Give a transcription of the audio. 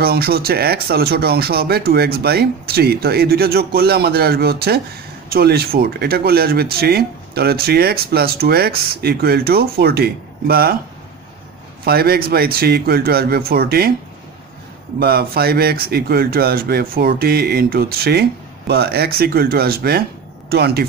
অংশ হচ্ছে এক্স, তাহলে ছোট অংশ হবে 2x by 3। তো এই দুইটা যোগ করলে আমাদের আসবে হচ্ছে 40 ফুট। এটা করলে আসবে 3, তাহলে 3x plus 2x equal to 40, বা 5x by 3 equal to আসবে 40, বা 5x equal to আসবে 40 ইন্টু 3, বা x equal to আসবে 20।